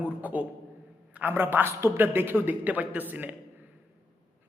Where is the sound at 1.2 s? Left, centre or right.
Right.